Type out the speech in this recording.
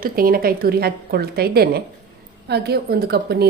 ತೆಂಗಿನಕಾಯಿ ತುರಿ ಹಾಕಿಕೊಳ್ತಾ ಇದ್ದೇನೆ. ಹಾಗೆ 1 ಕಪ್ ನೀರು.